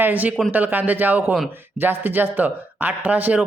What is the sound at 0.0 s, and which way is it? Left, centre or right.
A man's voice, right.